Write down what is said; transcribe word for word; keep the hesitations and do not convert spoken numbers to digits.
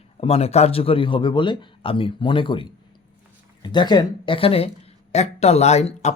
মানে কার্যকরী হবে বলে আমি মনে করি। দেখেন, এখানে একটা লাইন।